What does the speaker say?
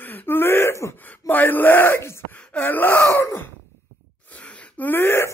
Leave my legs alone! Leave.